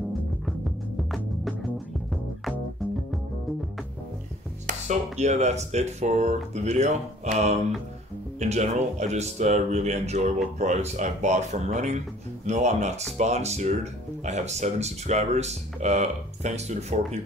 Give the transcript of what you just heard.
So yeah, that's it for the video. In general, I just really enjoy what products I bought from running. No, I'm not sponsored. I have 7 subscribers. Thanks to the 4 people.